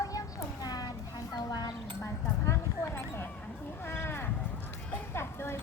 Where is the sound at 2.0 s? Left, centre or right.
Left.